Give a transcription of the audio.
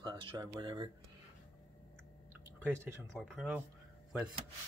Flash drive, whatever. PlayStation 4 Pro with